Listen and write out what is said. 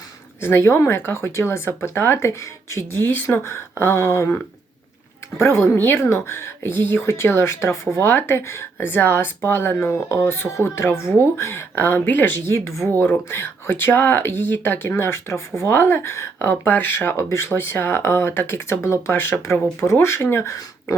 Знайома, яка хотіла запитати, чи дійсно правомірно її хотіли штрафувати за спалену суху траву біля ж її двору. Хоча її так і не штрафували. Перше обійшлося, так як це було перше правопорушення.